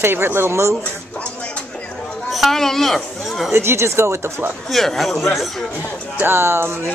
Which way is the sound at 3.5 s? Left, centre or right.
Right.